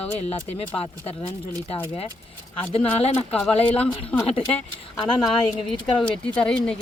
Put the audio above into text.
எல்லாத்தையுமே பார்த்து தர்றேன்னு சொல்லிட்டாங்க. அதனால நான் கவலையெல்லாம் பட மாட்டேன். ஆனால் நான் எங்கள் வீட்டுக்காரங்க வெட்டி தரேன். இன்றைக்கி.